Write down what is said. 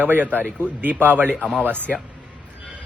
20వ తారీఖు దీపావళి అమావాస్య.